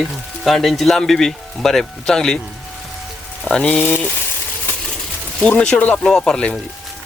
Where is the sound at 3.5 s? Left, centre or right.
Centre.